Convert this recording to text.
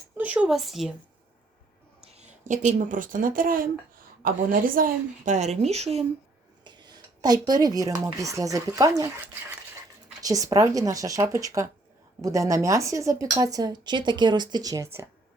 Ну, що у вас є? Який ми просто натираємо або нарізаємо, перемішуємо. Та й перевіримо після запікання, чи справді наша шапочка буде на м'ясі запікатися, чи таки розтечеться.